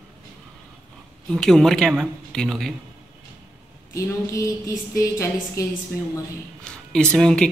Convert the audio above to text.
इनकी उम्र क्या है मैम तीनों की? तीनों की 30 से 40 के इसमें उम्र है। इस समय उनकी।